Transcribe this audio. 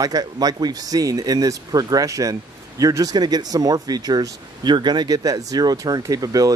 Like we've seen in this progression, you're just going to get some more features. You're going to get that zero turn capability.